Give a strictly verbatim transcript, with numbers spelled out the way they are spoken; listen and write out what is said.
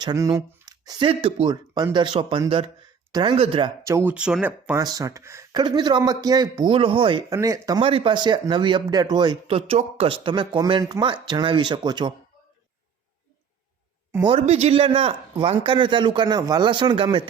છન્નું, સિદ્ધપુર પંદરસો પંદર, ધ્રાંગધ્રા ચૌદસો ને પાસઠ. ખેડૂત મિત્રો, આમાં ક્યાંય ભૂલ હોય અને તમારી પાસે નવી અપડેટ હોય તો ચોક્કસ તમે કોમેન્ટમાં જણાવી શકો છો. મોરબી જિલ્લાના વાંકાનેર તાલુકાના વાલાસણ ગામે.